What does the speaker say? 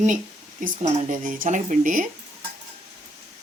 తీసుకున్నానండి, అది శనగపిండి.